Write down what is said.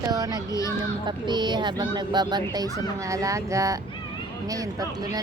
Ito, nagiinom kape habang nagbabantay sa mga alaga. Ngayon, tatlo na.